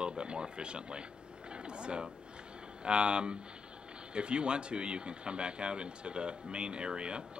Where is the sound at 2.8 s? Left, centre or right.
Right.